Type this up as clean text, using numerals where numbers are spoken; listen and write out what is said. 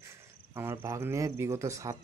আমার ভাগ্নে বিগত 7।